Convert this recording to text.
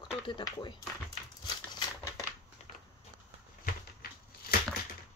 Кто ты такой?